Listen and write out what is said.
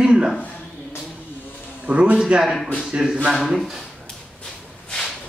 विभिन्न रोजगारीको सिर्जना हुने।